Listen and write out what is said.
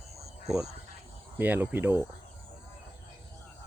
พู้น เมียลูกพี่โด